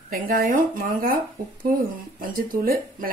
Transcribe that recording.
வெங்காயம், மாங்காய், உப்பு, மஞ்சத்தூள்,